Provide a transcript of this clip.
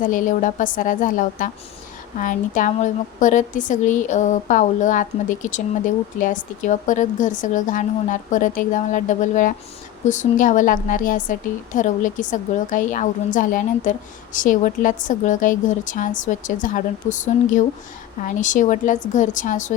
झालेलं, एवढा पसारा झाला होता. आणि त्यामुळे मग परत ती सगळी पावलं आतमध्ये किचनमध्ये उठली असती किंवा परत घर सगळं घाण होणार, परत एकदा मला डबल वेळा पुसून घ्यावं लागणार. ह्यासाठी ठरवलं की सगळं काही आवरून झाल्यानंतर शेवटलाच सगळं काही घर छान स्वच्छ झाडून पुसून घेऊ आणि शेवटलाच घर छान स्वच्छ.